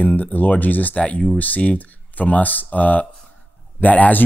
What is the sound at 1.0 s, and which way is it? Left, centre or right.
Speech, left.